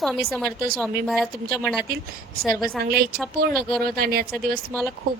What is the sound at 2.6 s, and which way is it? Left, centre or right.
A woman's voice, right.